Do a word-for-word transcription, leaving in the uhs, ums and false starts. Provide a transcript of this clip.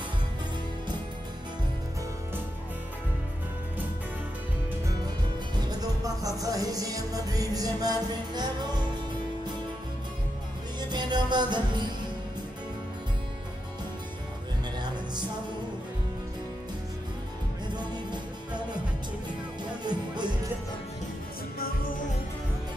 Even though my thoughts are hazy and my dreams they might be narrow, you may no bother me. I bring me down in sorrow. It don't even matter to me where you wake up in my room.